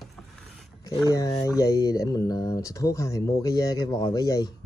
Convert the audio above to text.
Cái dây để mình xịt thuốc ha, thì mua cái vòi với dây.